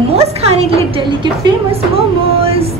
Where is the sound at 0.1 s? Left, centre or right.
Centre.